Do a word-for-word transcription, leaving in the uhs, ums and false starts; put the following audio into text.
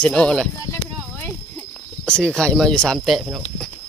เซโนเลย เพื่อนแล้วพี่น้องเอ้ย ซื้อไข่มาอยู่สามแตะพี่น้อง